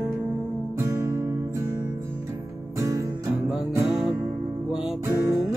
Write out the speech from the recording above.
Ang mga gwapo.